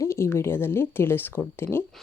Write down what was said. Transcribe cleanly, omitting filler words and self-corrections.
ಈ ವಿಡಿಯೋದಲ್ಲಿ ತಿಳಿಸ್ಕೊಡ್ತೀನಿ.